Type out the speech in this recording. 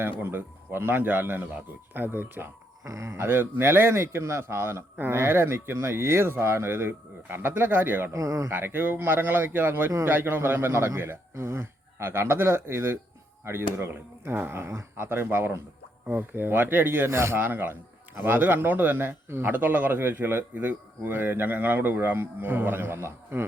കൊണ്ട് ഒന്നാം ചാലിന് തന്നെ താത്തു വെച്ചു. അത് വെച്ചു. അത് നിലയെ നിൽക്കുന്ന സാധനം, നേരെ നിൽക്കുന്ന ഏത് സാധനം, ഏത് കണ്ടത്തിലെ കാര്യമാണ് കേട്ടോ. കരയ്ക്ക് മരങ്ങളെ നിൽക്കുക ചായ്ക്കണമെന്ന് പറയുമ്പോൾ നടക്കുകയില്ല. ആ കണ്ടത്തിലെ ഇത് അടിച്ച് ദൂരെ കളയും. അത്രയും പവറുണ്ട്. ഒറ്റയടിക്ക് തന്നെ ആ സാധനം കളഞ്ഞു. അപ്പോൾ അത് കണ്ടുകൊണ്ട് തന്നെ അടുത്തുള്ള കുറച്ച് കക്ഷികൾ ഇത് ഞങ്ങളോട് വിഴാൻ പറഞ്ഞു വന്നതാണ്.